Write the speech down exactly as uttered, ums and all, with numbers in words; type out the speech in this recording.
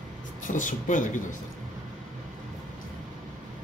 ただしょっぱいだけです。